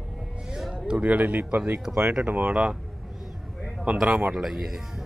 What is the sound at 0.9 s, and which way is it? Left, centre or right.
Speech, right.